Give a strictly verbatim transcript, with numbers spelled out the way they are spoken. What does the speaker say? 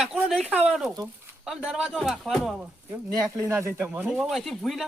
આકડો નહીં ખાવાનો, આમ દરવાજો વાખવાનો આવે. એવું નેકલી ના જઈ તમને. ઓવે, અહીંથી ભૂઈ ના.